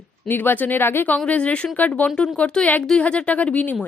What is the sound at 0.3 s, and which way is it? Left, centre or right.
Speech, left.